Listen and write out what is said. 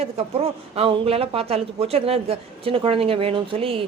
அதுக்கப்புறம் உங்களால் பார்த்து அழுத்து போச்சு, அதனால சின்ன குழந்தைங்க வேணும்னு சொல்லி.